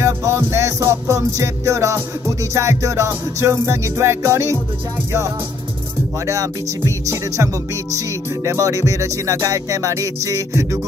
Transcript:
앨범 내 소품 집 들어 부디 잘 들어 증명이 될 거니. Yo. 화려한 빛이 비치는 창문 빛이 내 머리 위를 지나갈 때만 있지. 누구.